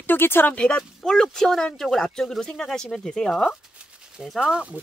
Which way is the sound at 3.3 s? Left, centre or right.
Centre.